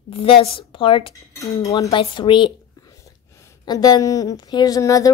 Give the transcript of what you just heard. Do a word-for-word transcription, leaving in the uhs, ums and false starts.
this part, one by three. And then here's another.